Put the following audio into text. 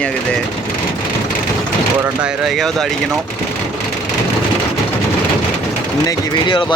ஆகுது. ஒரு 2000 ரூபாய்க்காவது அடிக்கணும். இன்னைக்கு வீடியோவில்.